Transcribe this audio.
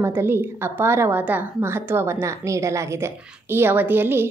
ಧರ್ಮದಲ್ಲಿ ಅಪಾರವಾದ ಮಹತ್ವವನ್ನು ನೀಡಲಾಗಿದೆ. ಈ ಅವಧಿಯಲ್ಲಿ.